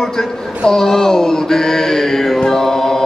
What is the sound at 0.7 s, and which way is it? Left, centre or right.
Mantra, centre.